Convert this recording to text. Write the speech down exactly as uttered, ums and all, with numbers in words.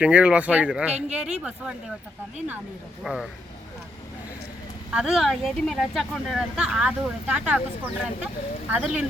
ಕೆಂಗೇರಿಯಲ್ಲಿ ವಾಸವಾಗಿದ್ದೀರಾ? ಕೆಂಗೇರಿ ಬಸವಣ್ಣ ದೇವಸ್ಥಾನದಲ್ಲಿ ನಾನಿರೋದು. ಹಾಂ. ಅದು ಎದೆ ಮೇಲೆ ಹಚ್ಚಾಕೊಂಡಿರಂತ, ಅದು ಟಾಟಾ ಹಾಕಿಸ್ಕೊಂಡ್ರಂತೆ ಅದರಿಂದ.